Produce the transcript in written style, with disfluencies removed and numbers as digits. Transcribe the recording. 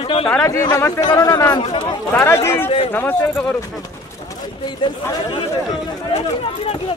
सारा जी नमस्ते करो ना मैम, सारा जी नमस्ते तो करो।